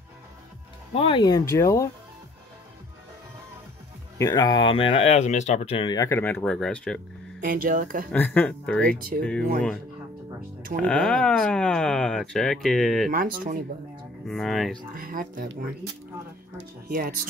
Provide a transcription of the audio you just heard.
Bye, Angela. Yeah, oh, man, that was a missed opportunity. I could have made a Rugrats joke. Angelica. 3, 2, 1. 20 bucks. Ah, check it. Mine's 20 bucks. Nice. I have that one. Yeah, it's